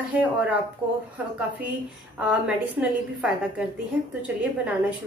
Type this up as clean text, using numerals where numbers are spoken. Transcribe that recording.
है और आपको काफ़ी मेडिसिनली भी फ़ायदा करती है। तो चलिए बनाना शुरू।